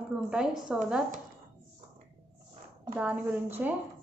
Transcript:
ఉంటాయి. So that దాని గురించే.